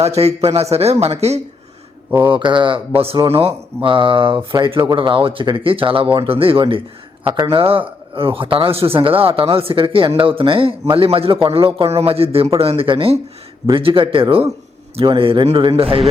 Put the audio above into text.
చేయకపోయినా సరే మనకి ఒక బస్సులోనో ఫ్లైట్లో కూడా రావచ్చు ఇక్కడికి, చాలా బాగుంటుంది. ఇగోండి అక్కడ టనల్స్ చూసాం కదా, ఆ టనల్స్ ఇక్కడికి ఎండ్ అవుతున్నాయి. మళ్ళీ మధ్యలో కొండలో కొండల మధ్య దింపడం ఎందుకని బ్రిడ్జ్ కట్టారు. ఇవ్వండి రెండు హైవే.